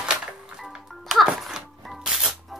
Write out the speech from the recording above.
Pop.